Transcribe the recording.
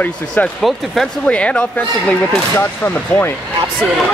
Success, both defensively and offensively with his shots from the point. Absolutely.